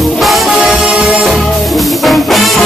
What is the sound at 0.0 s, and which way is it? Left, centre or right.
Music, centre.